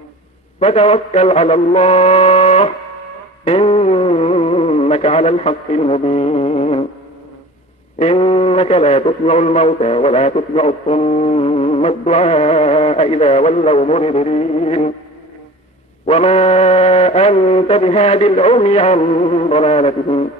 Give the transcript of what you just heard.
فتوكل على الله إنك على الحق المبين. إنك لا تسمع الموتى ولا تسمع الصم الدعاء إذا ولوا مدبرين. وما أنت بهاد العمي عن ضلالتهم.